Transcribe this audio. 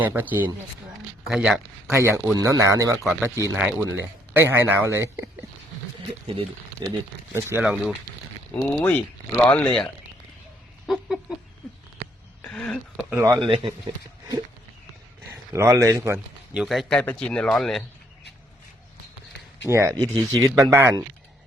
ไงป้าจีน ใครอยากอุ่นหนาวๆเนี่ยมากอดป้าจีนหายอุ่นเลย เอ้ยหายหนาวเลย เดี๋ยวเดี๋ยวเดี๋ยวไม่เชื่อลองดู อุ้ยร้อนเลยอ่ะ ร้อนเลย ร้อนเลยทุกคน อยู่ใกล้ๆป้าจีนเนี่ยร้อนเลย เนี่ยวิถีชีวิตบ้านๆ